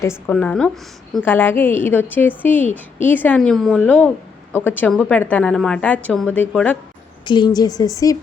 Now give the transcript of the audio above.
పెట్టేసుకున్నాను. ఇంకా అలాగే ఇది వచ్చేసి ఈశాన్యములో ఒక చెంబు పెడతానమాట. ఆ చెంబుది కూడా క్లీన్ చేసేసి.